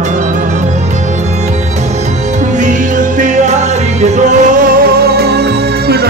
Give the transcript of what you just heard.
Vino pe aripi de dor.